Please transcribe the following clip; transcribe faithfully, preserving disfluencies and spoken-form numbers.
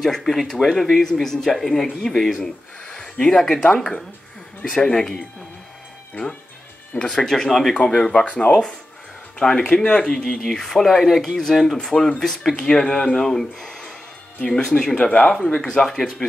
Ja spirituelle Wesen, wir sind ja Energiewesen. Jeder Gedanke ist ja Energie. Ja? Und das fängt ja schon an, wir kommen, wir wachsen auf. Kleine Kinder, die, die, die voller Energie sind und voll Wissbegierde, ne? Und die müssen sich unterwerfen. Wird gesagt, jetzt